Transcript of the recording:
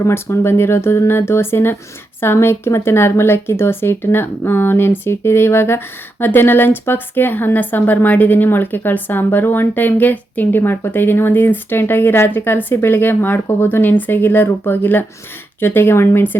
ಮಾಡಿಸ್ಕೊಂಡು ಬಂದಿರೋದನ್ನ ದೋಸೆನ ಸಾಮೆ ಅಕ್ಕಿ ಮತ್ತು ನಾರ್ಮಲ್ ಅಕ್ಕಿ ದೋಸೆ ಹಿಟ್ಟನ್ನ ನೆನೆಸಿ ಇಟ್ಟಿದೆ. ಇವಾಗ ಮಧ್ಯಾಹ್ನ ಲಂಚ್ ಬಾಕ್ಸ್ಗೆ ಅನ್ನ ಸಾಂಬಾರು ಮಾಡಿದ್ದೀನಿ, ಮೊಳಕೆ ಕಾಳು ಸಾಂಬಾರು. ಒನ್ ಟೈಮ್ಗೆ ತಿಂಡಿ ಮಾಡ್ಕೋತಾ ಇದ್ದೀನಿ. ಒಂದು ಇನ್ಸ್ಟೆಂಟಾಗಿ ರಾತ್ರಿ ಕಲಸಿ ಬೆಳಗ್ಗೆ ಮಾಡ್ಕೋಬೋದು, ನೆನೆಸಾಗಿಲ್ಲ, ರುಬ್ಬೋಗಿಲ್ಲ. ಜೊತೆಗೆ ಒಣಮೆಣ್ಸಿನ.